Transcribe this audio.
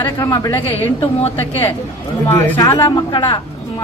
ಕಾರ್ಯಕ್ರಮ ಬೆಳಗ್ಗೆ 8:30ಕ್ಕೆ ಶಾಲಾ ಮಕ್ಕಳ.